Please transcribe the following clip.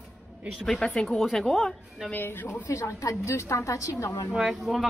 Et je te paye pas 5 euros, 5 euros, hein. Non mais je refais, genre t'as deux tentatives normalement. Ouais, bon, on va.